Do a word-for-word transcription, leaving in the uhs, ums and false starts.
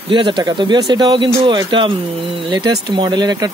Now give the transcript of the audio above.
দুই হাজার টাকা। তো ভিউয়ার্স, এটাও কিন্তু একটা লেটেস্ট মডেলের একটা।